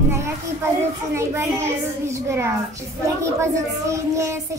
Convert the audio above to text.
Na jakiej pozycji najbardziej lubisz grać? W jakiej pozycji nie jesteś